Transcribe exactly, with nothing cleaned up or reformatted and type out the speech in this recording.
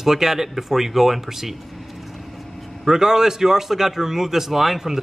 Look at it before you go and proceed. Regardless, you are still got to remove this line from the